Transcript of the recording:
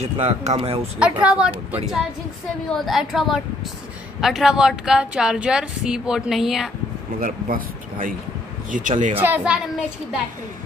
जितना कम है उस 18 वाट के चार्जिंग से भी होता है। 18 वाट का चार्जर, सी पोर्ट नहीं है, मगर बस भाई ये चलेगा। 6000 mAh की बैटरी।